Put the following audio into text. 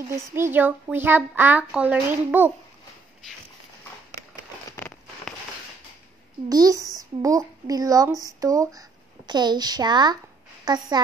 This video, we have a coloring book. This book belongs to Keisha,